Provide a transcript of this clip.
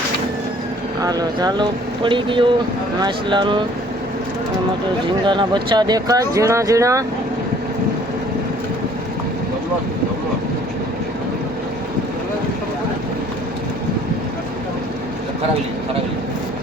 હાલો, ચાલો, પડી ગયું માછલાનું. એમાં તો ઝીંગાના બચ્ચા દેખાય ઝીણા ઝીણા. કરાવી લીધું, કરાવી લીધું.